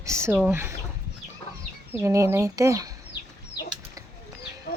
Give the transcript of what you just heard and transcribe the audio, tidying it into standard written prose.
So ఇక నేనైతే.